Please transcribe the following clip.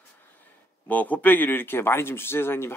뭐 곱빼기로 이렇게 많이 좀 주세요 사장님.